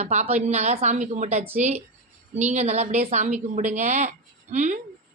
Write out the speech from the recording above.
பாப்பா நாங்கள் சாமி கும்பிட்டாச்சு. நீங்கள் நல்லபடியாக சாமி கும்பிடுங்க. ம்.